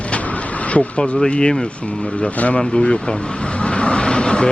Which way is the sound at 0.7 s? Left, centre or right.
Left.